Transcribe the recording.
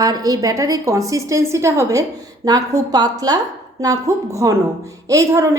আর এই ব্যাটারের কনসিস্টেন্সিটা হবে না খুব পাতলা না খুব ঘন, এই ধরনের।